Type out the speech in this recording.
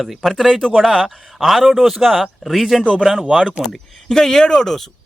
ప్రతి రైతు కూడా ఆరో డోసుగా రీజెంట్ ఒబెరాన్ వాడుకోండి. ఇక ఏడో డోసు.